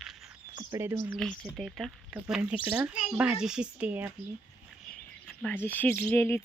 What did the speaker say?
कपडे धुवून घ्यायचे ते इथं. तोपर्यंत इकडं भाजी शिजते आहे आपली. भाजी शिजलेली.